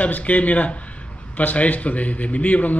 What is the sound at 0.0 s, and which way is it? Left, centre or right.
A man's voice, left.